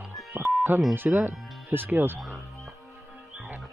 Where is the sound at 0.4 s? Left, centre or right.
Centre.